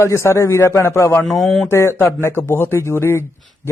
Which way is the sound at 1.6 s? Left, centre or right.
Left.